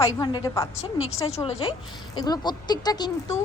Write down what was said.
500-এ পাচ্ছেন। নেক্সটে চলে যাই। এগুলো প্রত্যেকটা কিন্তু।